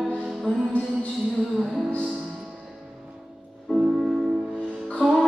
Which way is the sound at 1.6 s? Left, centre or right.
Centre.